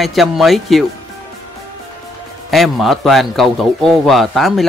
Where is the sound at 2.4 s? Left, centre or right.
Centre.